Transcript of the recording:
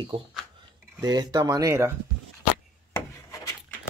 De esta manera.